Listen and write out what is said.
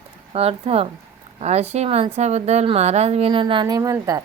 अर्थ, आळशी माणसाबद्दल महाराज विनोदाने म्हणतात.